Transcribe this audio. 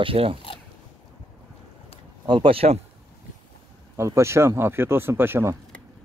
Paşam. Al paşam. Al paşam. Afiyet olsun paşama.